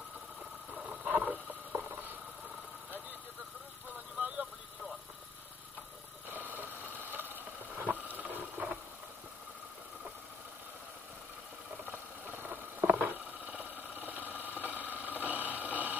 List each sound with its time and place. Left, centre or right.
0.8 s boat: right
6.3 s a sound: right
11.8 s vehicle: right